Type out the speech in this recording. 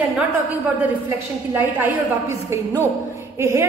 Are not talking about the reflection की light आई और वापस गई. No, here.